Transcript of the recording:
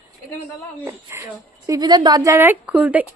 এখানে দাঁড়াও, আমি পিপিদের দরজাটা খুলতে।